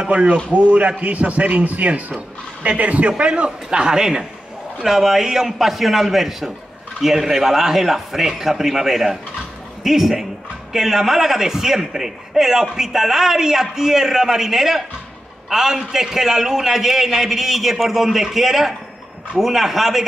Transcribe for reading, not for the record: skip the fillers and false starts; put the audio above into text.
Con locura quiso ser incienso, de terciopelo las arenas, la bahía un pasional verso y el rebalaje la fresca primavera. Dicen que en la Málaga de siempre, en la hospitalaria tierra marinera, antes que la luna llena y brille por donde quiera, una jave.